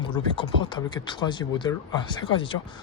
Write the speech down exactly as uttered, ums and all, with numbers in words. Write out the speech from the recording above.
루비콘 파워탑 이렇게 두 가지 모델, 아, 세 가지죠.